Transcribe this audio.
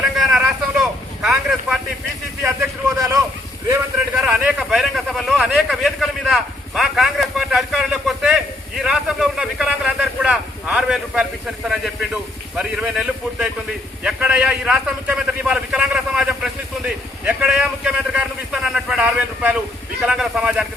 తెలంగాణ రాష్ట్రంలో Congress party PCC అధ్యక్షుడి హోదాలో రేవంత్ రెడ్డి గారు అనేక బహిరంగ సభల్లో, అనేక వేదికల మీద మా కాంగ్రెస్ పార్టీ అధికారంలోకి వస్తే ఈ రాష్ట్రంలో ఉన్న వికలాంగులందరికీ కూడా 6,000 రూపాయలు పింఛన్ ఇస్తానని చెప్పిండు. మరి 20 నెలలు పూర్తవుతుంది. ఎక్కడయ్యా ఈ రాష్ట్ర ముఖ్యమంత్రి ఇవాళ వికలాంగుల సమాజం ప్రశ్నిస్తుంది, ఎక్కడయ్యా ముఖ్యమంత్రి గారు నువ్వు ఇస్తానన్నటువంటి 6,000 రూపాయలు వికలాంగుల సమాజానికి?